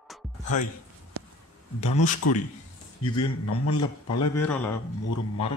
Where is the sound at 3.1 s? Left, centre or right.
Left.